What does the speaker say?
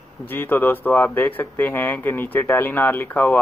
जी तो दोस्तों, आप देख सकते हैं कि नीचे टेलीनार लिखा हुआ।